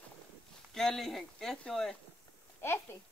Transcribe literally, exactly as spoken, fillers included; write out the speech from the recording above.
¿Qué eligen? ¿Este o este? Este.